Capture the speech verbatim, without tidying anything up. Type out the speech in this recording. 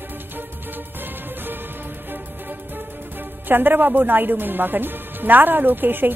சந்திரபாபு நாயுடுவின் மகன் நாரா லோகேஷை.